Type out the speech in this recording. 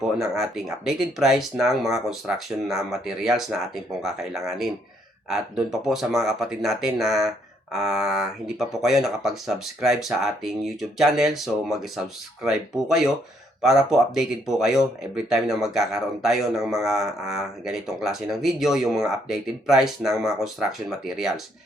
Po ng ating updated price ng mga construction na materials na ating pong kakailanganin. At doon pa po sa mga kapatid natin na hindi pa po kayo nakapag-subscribe sa ating YouTube channel, so mag-subscribe po kayo para po updated po kayo every time na magkakaroon tayo ng mga ganitong klase ng video, yung mga updated price ng mga construction materials.